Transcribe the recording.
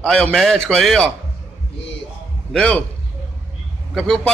Aí, o médico aí, ó. Isso. Entendeu? Fica preocupado.